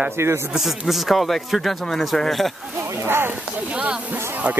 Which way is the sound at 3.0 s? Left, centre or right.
Right.